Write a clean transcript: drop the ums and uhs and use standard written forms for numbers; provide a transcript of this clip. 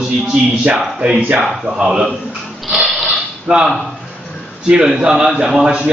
西记一下、背一下就好了。那基本上刚刚讲过，它需要。